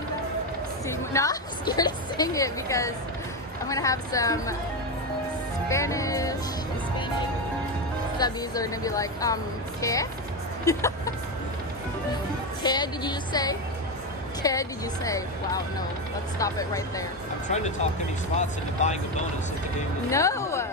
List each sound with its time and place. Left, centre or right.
0.8 s a woman's voice: centre
5.7 s a woman's voice: centre
8.2 s a woman's voice: centre
12.6 s a woman's voice: centre
17.5 s speech: left
20.1 s speech: centre